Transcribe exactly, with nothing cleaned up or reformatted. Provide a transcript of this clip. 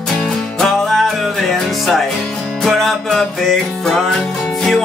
All out of insight, put up a big front. Few.